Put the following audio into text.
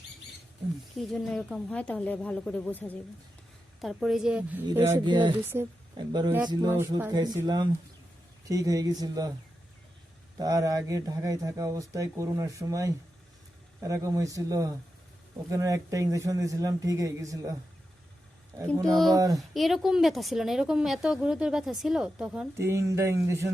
কি জন্য এরকম হয় তাহলে ভালো করে বোঝা যাবে। তারপরে যে এর আগে ওষুধগুলো দিছে, একবার হয়েছিল, ওষুধ মাস 5 দিন। খাইছিলাম, ঠিক হয়ে গেছিল। তার আগে ঢাকায় থাকা অবস্থায় করোনার সময় এরকম হয়েছিল, ওখানে একটা ইঞ্জেকশন দিয়েছিলাম, ঠিক হয়ে গেছিল। এখন কিন্তু আবার এরকম ব্যথা ছিল না, এরকম এত গুরুতর ব্যথা ছিল তখন? তিনটা ইঞ্জেকশন।